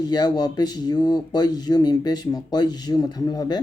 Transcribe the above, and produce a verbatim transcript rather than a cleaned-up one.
ইয়া ওয়া পেশ ইউ, কয়্যু মিম পেশ মু, কয়্যু মুথামল হবে।